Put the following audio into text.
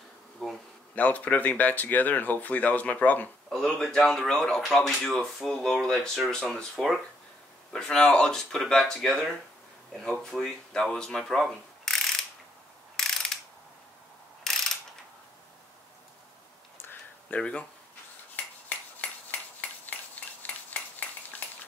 Boom. Now let's put everything back together, and hopefully that was my problem. A little bit down the road, I'll probably do a full lower leg service on this fork. But for now, I'll just put it back together, and hopefully that was my problem. There we go.